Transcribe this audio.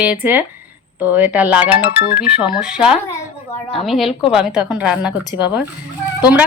পেয়েছে, তো এটা লাগানো খুবই সমস্যা। আমি হেল্প করবো, আমি তো এখন রান্না করছি বাবা। তোমরা।